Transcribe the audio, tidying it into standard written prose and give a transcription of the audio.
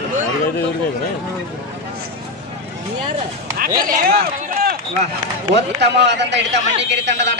ಉತ್ತಮವಾದಂತ ಹಿಡಿತ ಮಣ್ಣಿಕೆರೆ ತಂಡದ.